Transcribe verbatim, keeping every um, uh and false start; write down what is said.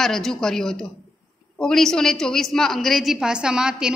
રજૂ કર્યો હતો. ઓગણીસો ને ચોવીસમાં અંગ્રેજી ભાષામાં તેનું.